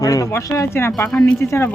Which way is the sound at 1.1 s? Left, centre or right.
Centre.